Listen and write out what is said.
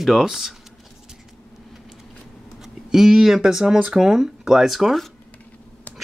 2. Y empezamos con Gliscor.